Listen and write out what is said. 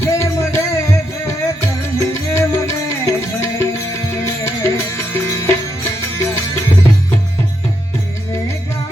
મળે છે, કરણીને મળે છે. એને.